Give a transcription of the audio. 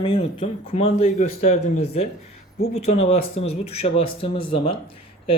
Unuttum. Kumandayı gösterdiğimizde bu butona bastığımız, bu tuşa bastığımız zaman